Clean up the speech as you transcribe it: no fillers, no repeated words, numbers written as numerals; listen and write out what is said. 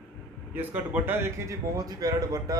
ये इसका दुपट्टा देखिए जी, बहुत ही प्यारा दुपट्टा।